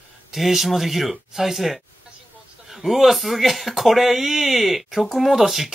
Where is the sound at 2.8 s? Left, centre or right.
Centre.